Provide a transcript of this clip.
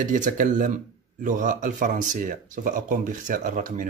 الذي يتكلم اللغة الفرنسية. سوف أقوم باختيار الرقم من.